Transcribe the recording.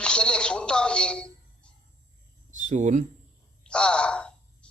เขียนเลข 0 ต่อไปอีก 0